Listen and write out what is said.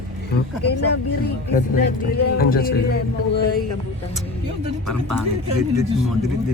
Kay nabirikis na. Andyan sila. Parang pangit. Delete, delete mo, delete, delete.